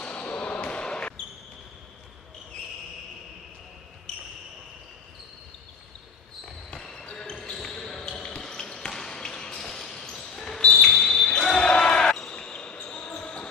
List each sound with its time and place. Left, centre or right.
0.0 s basketball bounce: left
6.7 s basketball bounce: centre